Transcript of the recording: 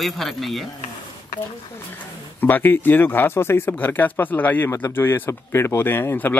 कोई फर्क नहीं है। बाकी ये जो घास वास है ये सब घर के आसपास लगाइए, मतलब जो ये सब पेड़ पौधे हैं इन सब।